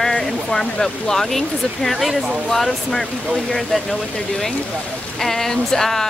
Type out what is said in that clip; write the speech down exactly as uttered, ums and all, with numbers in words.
Informed about blogging, because apparently there's a lot of smart people here that know what they're doing, and uh,